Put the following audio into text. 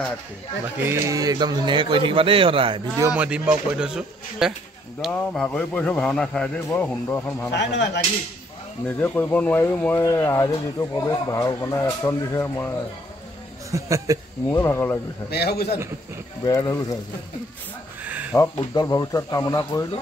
বাকী একদম ধুনীয়াকৈ কৰি থাকিবা দেই সদায়। ভিডিঅ' মই দিম বাৰু, কৈ থৈছোঁ। একদম ভাগৰি পৰিছোঁ ভাওনা চাই দেই, বৰ সুন্দৰ এখন ভাওনা। নিজে কৰিব নোৱাৰিও মই ৰাইজে যিটো প্ৰৱেশ ভাও মানে একশ্যন দিছে, মোৰে ভাগৰ লাগিছে। বেয়া হৈ গৈছে। হওক, উজ্জ্বল ভৱিষ্যত কামনা কৰিলোঁ।